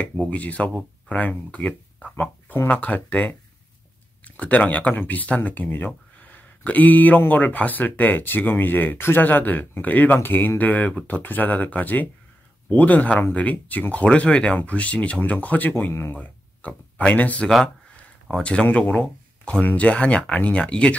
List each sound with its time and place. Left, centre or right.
0.3 s speech: left
2.1 s speech: left
2.7 s speech: left
4.4 s speech: left
15.7 s speech: left
16.2 s speech: left